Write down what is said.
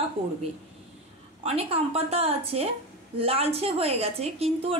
করবে। অনেক আম পাতা আছে লালচে হয়ে গেছে, কিন্তু।